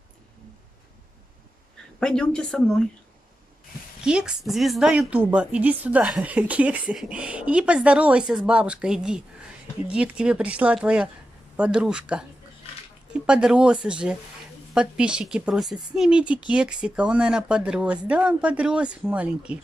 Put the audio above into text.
Пойдемте со мной. Кекс, звезда Ютуба. Иди сюда, Кекс. Иди поздоровайся с бабушкой, иди. Иди, к тебе пришла твоя подружка. Ты подрос уже. Подписчики просят, снимите кексика, он, наверное, подрос. Да, он подрос, маленький.